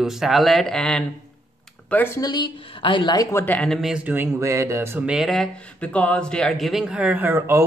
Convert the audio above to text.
Salad. And personally, I like what the anime is doing with Sumire, because they are giving her her